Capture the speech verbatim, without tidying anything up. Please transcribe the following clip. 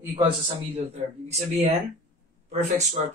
Equals sa middle term. Ibig sabihin, perfect square.